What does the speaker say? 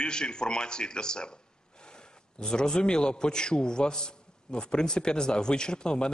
Більше інформації для себе. Зрозуміло, почув вас. Ну, в принципі, я не знаю, вичерпно в мене.